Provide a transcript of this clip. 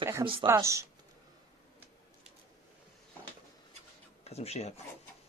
15. كتمشي هكا.